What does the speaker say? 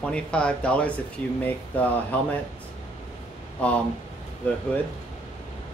$25 if you make the helmet, the hood.